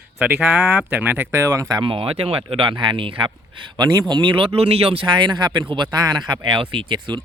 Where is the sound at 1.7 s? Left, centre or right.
Right.